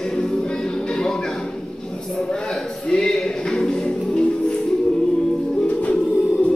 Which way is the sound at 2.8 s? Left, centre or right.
Centre.